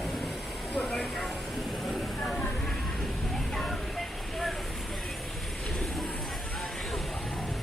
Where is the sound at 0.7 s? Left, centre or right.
Left.